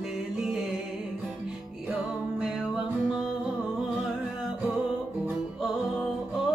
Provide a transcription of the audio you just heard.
Lelie, yo meu amor, oh, oh, oh, oh.